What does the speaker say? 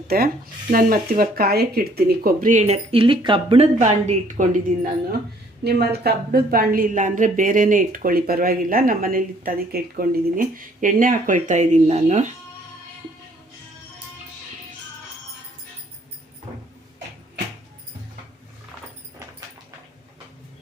ನಾನು ಮತ್ತಿವಾಗ ಕಾಯಕ್ಕೆ ಇಡ್ತೀನಿ ಕೊಬ್ಬರಿ ಎಣ್ಣೆ. ಇಲ್ಲಿ ಕಬ್ಬಣದ ಬಾಣಲಿ ಇಟ್ಕೊಂಡಿದ್ದೀನಿ ನಾನು. ನಿಮ್ಮಲ್ಲಿ ಕಬ್ಬಣದ ಬಾಣಲಿ ಇಲ್ಲ ಅಂದರೆ ಬೇರೆಯೇ ಇಟ್ಕೊಳ್ಳಿ, ಪರವಾಗಿಲ್ಲ. ನಮ್ಮ ಮನೇಲಿ ಇತ್ತು, ಅದಕ್ಕೆ ಇಟ್ಕೊಂಡಿದ್ದೀನಿ. ಎಣ್ಣೆ ಹಾಕ್ಕೊಳ್ತಾ ಇದ್ದೀನಿ ನಾನು.